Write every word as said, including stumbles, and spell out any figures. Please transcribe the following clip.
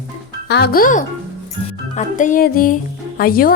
ఆగు. అత్తయ్యేది? అయ్యో.